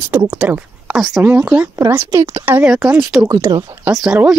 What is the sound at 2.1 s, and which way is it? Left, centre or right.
Speech, right.